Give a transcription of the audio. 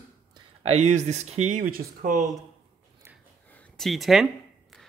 I use this key, which is called T10.